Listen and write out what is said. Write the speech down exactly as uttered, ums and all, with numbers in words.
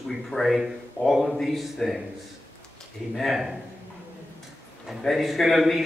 We pray all of these things. Amen. And Betty's gonna lead